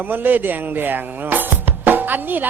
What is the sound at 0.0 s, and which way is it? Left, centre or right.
Speech, right.